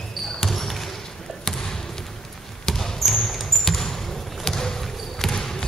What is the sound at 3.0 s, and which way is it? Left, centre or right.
Basketball bounce, centre.